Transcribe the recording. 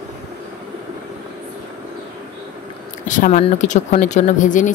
সামান্য কিছুক্ষণের জন্য ভেজে নিচ্ছি।